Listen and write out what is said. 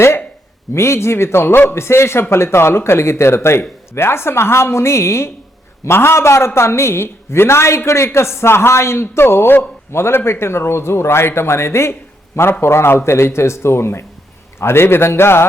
మీ జీవితంలో విశేష ఫలితాలు కలిగి తీరుతాయి. వ్యాస మహాముని మహాభారతాన్ని వినాయకుడి యొక్క సహాయంతో మొదలుపెట్టిన రోజు రాయటం అనేది మన పురాణాలు తెలియచేస్తూ ఉన్నాయి. అదేవిధంగా.